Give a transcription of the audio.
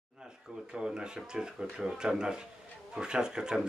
Нас коло того на Шептицького, то там нас площадка там.